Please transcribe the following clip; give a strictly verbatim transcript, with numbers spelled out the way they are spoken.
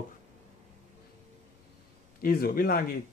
Izzó világító.